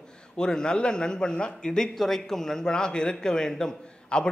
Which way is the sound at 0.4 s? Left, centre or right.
Left.